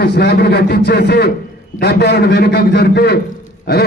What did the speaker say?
స్లాబ్లు కట్టించేసి డబ్బాలను వెనుకకు జరిపి అదే.